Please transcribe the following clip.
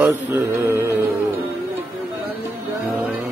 है।